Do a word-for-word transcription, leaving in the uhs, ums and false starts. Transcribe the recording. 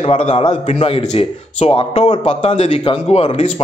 வரதுனால அது பின்வாங்கிடுச்சு. So October பத்தாம் தேதி கங்குவா ரிலீஸ்.